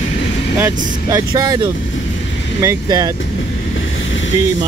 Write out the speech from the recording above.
I try to make that be